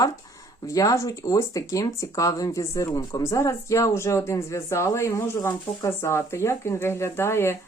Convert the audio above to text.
В'яжуть ось таким цікавим візерунком. Зараз я вже один зв'язала і можу вам показати, як він виглядає.